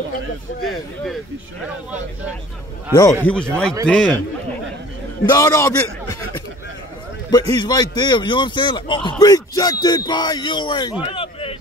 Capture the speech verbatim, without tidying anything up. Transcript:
You did, you did. Yo, he was right there. No, no, but, but he's right there. You know what I'm saying? Like, oh, rejected by Ewing.